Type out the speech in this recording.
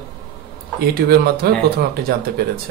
ইউটিউবের মাধ্যমে প্রথম আপনি জানতে পেরেছেন।